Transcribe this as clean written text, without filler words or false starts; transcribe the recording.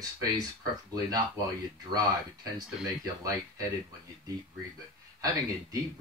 Space, preferably not while you drive. It tends to make you lightheaded when you deep breathe. But having a deep